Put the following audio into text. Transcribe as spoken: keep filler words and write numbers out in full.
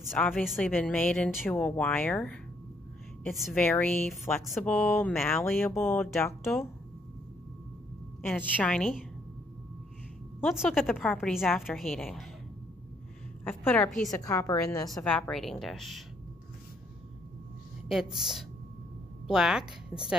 It's obviously been made into a wire. It's very flexible, malleable, ductile, and it's shiny. Let's look at the properties after heating. I've put our piece of copper in this evaporating dish. It's black instead.